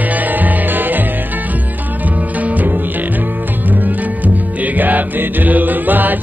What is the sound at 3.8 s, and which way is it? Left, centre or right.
Music, right.